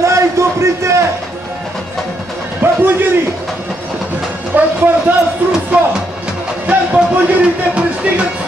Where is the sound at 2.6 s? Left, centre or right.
Right.